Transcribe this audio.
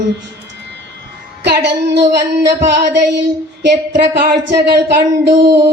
കടന്നു വന്ന പാതയിൽ എത്ര കാഴ്ചകൾ കണ്ടു.